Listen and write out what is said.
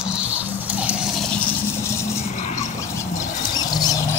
(no speech)